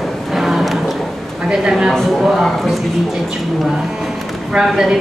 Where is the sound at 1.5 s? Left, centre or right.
Centre.